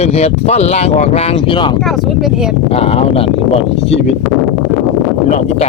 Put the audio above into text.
เป็นเหตุฟันลางออกลางพี่น้อง 90 เป็นเหตุ เอานั่นเห็นบ่นี่ชีวิต พี่น้องติดตาม